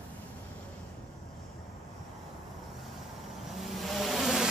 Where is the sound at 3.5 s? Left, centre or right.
Centre.